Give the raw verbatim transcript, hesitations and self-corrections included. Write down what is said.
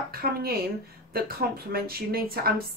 Coming in that compliments, you need to understand.